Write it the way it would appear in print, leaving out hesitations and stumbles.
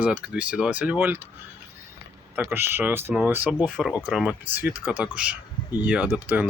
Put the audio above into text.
Розетка 220 вольт. Також встановлений сабвуфер, окрема підсвітка, також є адаптивна.